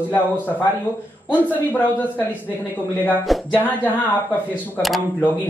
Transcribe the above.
Mozilla हो, safari हो, उन सभी ब्राउजर्स का लिस्ट देखने को मिलेगा जहां जहां आपका Facebook account login.